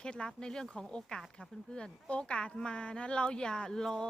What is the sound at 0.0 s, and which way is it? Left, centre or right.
Speech, centre.